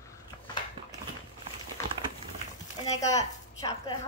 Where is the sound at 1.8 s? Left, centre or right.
Centre.